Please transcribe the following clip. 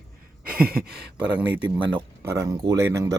Parang native manok, parang kulay ng